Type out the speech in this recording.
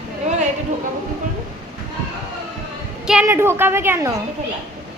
এবার এটা ঢোকাবো কি করে? কেন ঢোকাবে কেন? এতটা লাগবে।